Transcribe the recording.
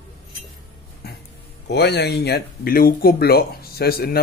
Korang yang ingat, bila ukur blok saiz 6